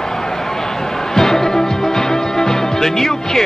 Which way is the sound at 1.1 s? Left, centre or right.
Centre.